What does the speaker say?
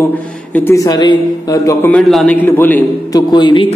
इतने सारे डॉक्यूमेंट लाने के लिए बोले तो कोई भी।